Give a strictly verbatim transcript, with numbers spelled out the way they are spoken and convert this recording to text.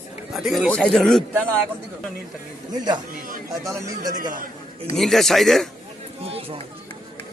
হ্যাঁ, ঠিক আছে। সাইডের হলুদ। না, এখন নীলটা, নীলটা, হ্যাঁ, তাহলে নীলটা দেখে নাও। নীলটা সাইডের।